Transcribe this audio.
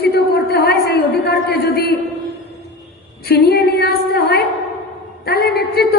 করতে হয়, সেই অধিকারকে যদি ছিনিয়ে নিয়ে আসতে হয়, তাহলে নেতৃত্ব।